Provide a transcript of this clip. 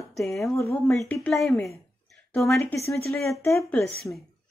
होते हैं और वो मल्टीप्लाई में है तो हमारे किस में चले जाते हैं, प्लस में।